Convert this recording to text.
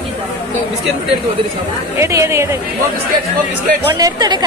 Biscuit மட்டும் எடுத்து உதறி சாப்பிடு. எடு எடு எடு. பிஸ்கெட். ஒன்னு எடுத்து.